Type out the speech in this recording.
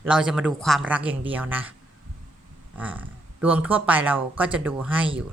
เราจะมาดูความรักอย่างเดียวนะ ดวงทั่วไปเราก็จะดูให้อยู่